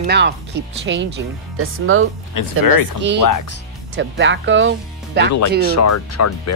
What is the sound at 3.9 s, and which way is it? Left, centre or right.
Speech, right.